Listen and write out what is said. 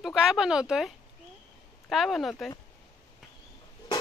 तू काय बनवतोय? काय बनवतोय?